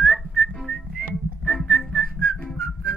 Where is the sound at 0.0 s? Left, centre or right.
Centre.